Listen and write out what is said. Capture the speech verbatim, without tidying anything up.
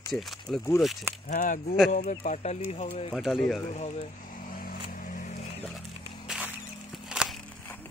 হচ্ছে বলে গুড় হচ্ছে। হ্যাঁ, গুড় হবে, পাটালি হবে, পাটালি হবে। গুড় হবে। দাঁড়া।